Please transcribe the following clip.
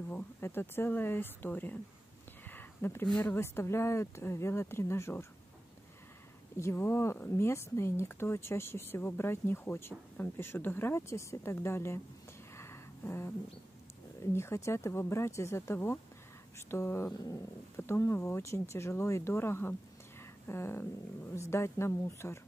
Это целая история. Например, выставляют велотренажер. Его местные никто чаще всего брать не хочет. Там пишут гратис и так далее. Не хотят его брать из-за того, что потом его очень тяжело и дорого сдать на мусор.